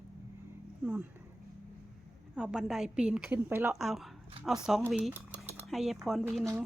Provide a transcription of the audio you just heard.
นู่น เอาบันไดปีนขึ้นไปแล้วเอาสองหวี ให้ยายพรหวีหนึ่ง